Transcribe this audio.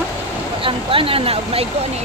Ang kuan ana, ug maigo ni.